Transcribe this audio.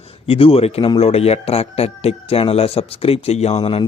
இதுவரைக்கும் நம்மளுடைய tractor tech சேனலை சப்ஸ்கிரைப் செய்யாத நண்பர்கள்.